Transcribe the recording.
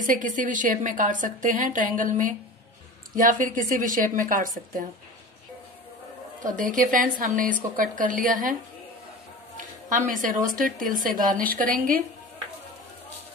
इसे किसी भी शेप में काट सकते हैं, ट्रायंगल में या फिर किसी भी शेप में काट सकते हैं आप। तो देखिए फ्रेंड्स, हमने इसको कट कर लिया है। हम इसे रोस्टेड तिल से गार्निश करेंगे।